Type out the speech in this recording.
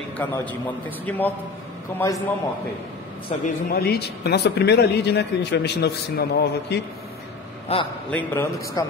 Canal de manutenção de moto, com mais uma moto aí. Dessa vez uma lead, a nossa primeira lead, né, que a gente vai mexer na oficina nova aqui. Ah, lembrando que esse canal